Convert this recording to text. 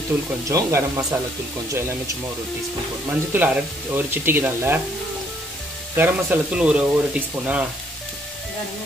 தூள் கொஞ்சம், கரம் மசாலா தூள் கொஞ்சம், எல்லாமே சும்மா ஒரு டீஸ்பூன் போடும். மஞ்சத்தூள் அரை ஒரு சிட்டிக்கு தான் இல்லை. கரம் மசாலா தூள் ஒரு டீஸ்பூனா?